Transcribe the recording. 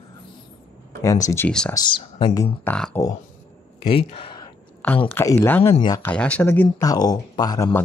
Yan si Jesus. Naging tao. Okay? Ang kailangan niya, kaya siya naging tao para